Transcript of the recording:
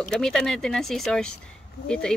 Gamitan natin ng scissors. Ito.